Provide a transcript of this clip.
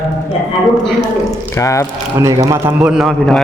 อยากถ่ายรูปไหมคะลูก ครับ วันนี้ก็มาทำบุญเนาะพี่น้อง.